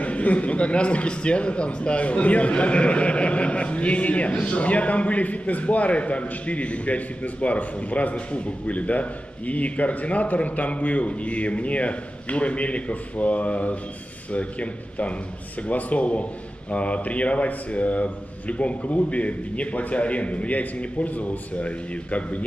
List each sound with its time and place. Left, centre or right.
0.0 s a man's voice: left